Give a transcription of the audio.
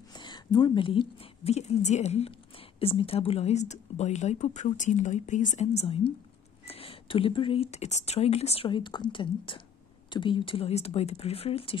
Normally, VLDL is metabolized by lipoprotein lipase enzyme to liberate its triglyceride content to be utilized by the peripheral tissue.